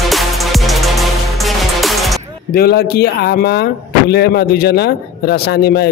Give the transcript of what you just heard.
बेहुलाकी आमा, ठुलेमा दुईजना र सानीमा।